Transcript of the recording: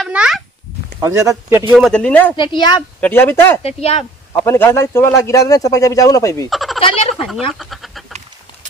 ना। हमसे ज्यादा टेटियो में जल्दी ना। टेटिया। टेटिया भी था। टेटिया। अपने घर लागी चोला लाग गिरा देना, चपक जाबी जाऊ ना पाइबी। चल ले रुखनिया।